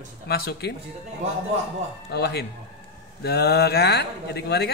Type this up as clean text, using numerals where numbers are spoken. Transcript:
Masukin, bawahin. Dah kan? Jadi kembali kan?